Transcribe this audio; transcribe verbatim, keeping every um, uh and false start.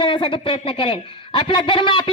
करण्यासाठी प्रयत्न करेन. आपला धर्म आपल्या.